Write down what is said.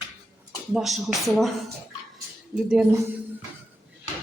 Нашого села людину.